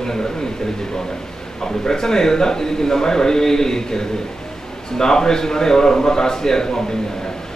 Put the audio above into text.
நீங்கள் தெரிஞ்சுக்கோங்க. அப்படி பிரச்சனை இருந்தால் இதுக்கு இந்த மாதிரி வழிவகைகள் இருக்கிறது. இந்த ஆப்ரேஷனோட எவ்வளோ ரொம்ப காஸ்ட்லியாக இருக்கும் அப்படிங்கிறாங்க.